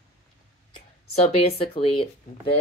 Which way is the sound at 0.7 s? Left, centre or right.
Left.